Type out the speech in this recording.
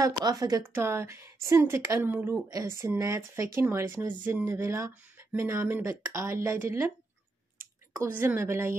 ሳቋ ፈገግታዋ ስንት ቀን ሙሉ ስናያት ፈኪን ማለት ነው ዝን ብላ ምናምን በቃ አለ አይደለም ቁዝም ብላ።